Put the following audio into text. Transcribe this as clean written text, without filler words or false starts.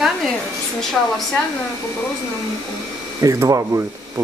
Смешала овсяную, кукурузную муку. Их два будет.